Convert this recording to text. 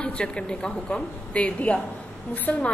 हिजरत करने का हुक्म दे दिया। मुसलमान।